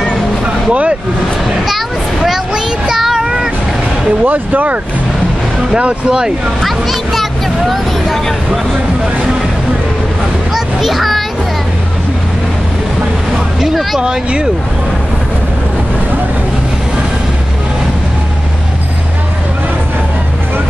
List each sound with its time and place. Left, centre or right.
0.7 s speech: right
1.7 s a sound: centre
3.2 s vehicle: centre
4.2 s speech: right
5.8 s speech: right
6.6 s music: centre
10.5 s a sound: centre
14.0 s speech: right